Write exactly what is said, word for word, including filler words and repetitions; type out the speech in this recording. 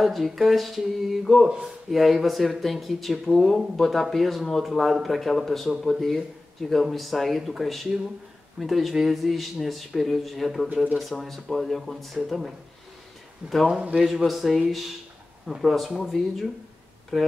De castigo. E aí você tem que, tipo, botar peso no outro lado para aquela pessoa poder, digamos, sair do castigo. Muitas vezes, nesses períodos de retrogradação, isso pode acontecer também. Então, vejo vocês no próximo vídeo.